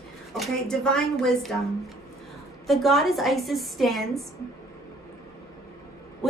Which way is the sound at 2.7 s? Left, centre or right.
Centre.